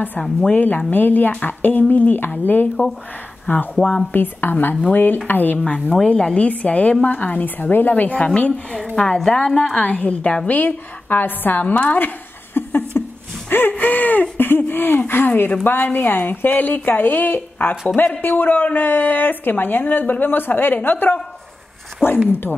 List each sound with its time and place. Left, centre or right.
0.6 s speech: left
3.8 s a woman's voice: centre
4.1 s a woman's voice: left
8.7 s a woman's voice: centre
10.6 s speech: left
12.5 s a sound: left
13.5 s speech: left
22.0 s speech: centre